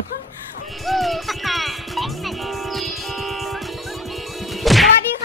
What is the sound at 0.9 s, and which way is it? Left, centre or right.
Music, centre.